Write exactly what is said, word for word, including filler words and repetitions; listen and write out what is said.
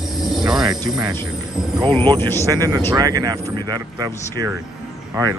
All right, do magic. Oh, Lord, you're sending a dragon after me. That, that was scary. All right.